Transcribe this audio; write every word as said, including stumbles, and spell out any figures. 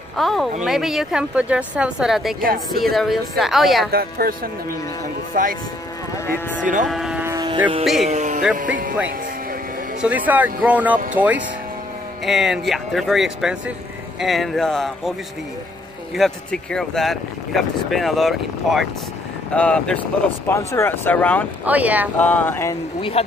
Oh, I mean, maybe you can put yourself so that they can see the real size. Oh, yeah. That person, I mean, and the size, it's, you know, they're big. They're big planes. So these are grown-up toys, and yeah, they're very expensive. And uh, obviously, you have to take care of that. You have to spend a lot in parts. Uh, there's a lot of sponsors around. Oh, yeah. Uh, and we had.